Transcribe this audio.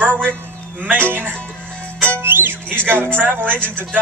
Berwick, Maine. He's got a travel agent to